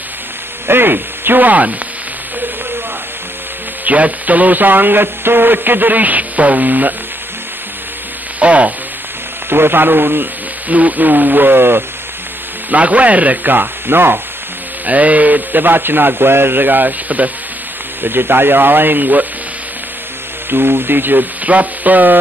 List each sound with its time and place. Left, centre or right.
0.7 s speech: right
3.8 s speech: right
8.4 s sizzle: right
9.5 s speech: right
10.7 s speech: right
12.7 s speech: right
14.9 s speech: right
18.0 s speech: right
20.4 s speech: right